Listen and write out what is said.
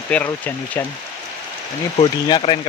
Hampir hujan-hujan. Ini bodinya keren.